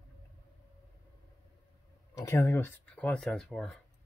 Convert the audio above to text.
I can't think of what quad stands for.